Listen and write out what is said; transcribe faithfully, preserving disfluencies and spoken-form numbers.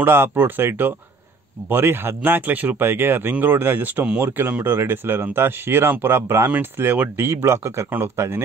ಮೂಡ approved site ಬರೀ ಹದಿನಾಲ್ಕು ಲಕ್ಷ ರೂಪಾಯಿಗೆ ರಿಂಗ್ ರೋಡಿಂದ ಜಸ್ಟ್ ಮೂರು ಕಿಲೋಮೀಟರ್ ರೇಡಿಯಸ್ ಇರೋಂಥ Srirampura Brahmins layout D block ಕರ್ಕೊಂಡು ಹೋಗ್ತಾ ಇದ್ದೀನಿ.